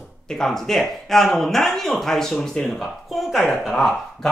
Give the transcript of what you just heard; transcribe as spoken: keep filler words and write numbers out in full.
って感じで、あの、何を対象にしているのか。今回だったら、